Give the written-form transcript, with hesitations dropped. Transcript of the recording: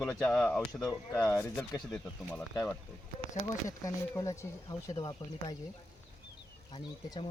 इकोलाच्या औषधं का रिझल्ट कसे देतात तुम्हाला, काय वाटतंय? सर्व शेतकऱ्यांनी इकोलाची औषधं वापरली पाहिजे आणि त्याच्यामुळे.